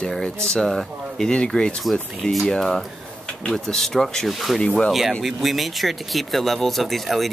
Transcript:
There, it integrates with the structure pretty well. Yeah, we made sure to keep the levels of these LED.